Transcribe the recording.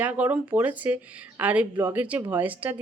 যা গরম পড়েছে, আর এই ব্লগের যে ভয়েসটা।